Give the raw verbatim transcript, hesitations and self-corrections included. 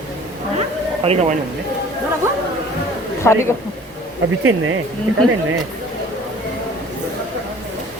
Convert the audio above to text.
다리가 많이 없네. 뭐라고? 다리가. 아, 밑에 있네. 밑에 깔려있네.